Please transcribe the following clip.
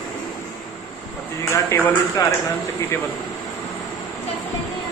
पति जी का टेबल भी इसका रखना, चक्की टेबल।